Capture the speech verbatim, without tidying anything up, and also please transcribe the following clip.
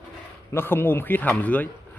Nó không ôm khít hàm dưới.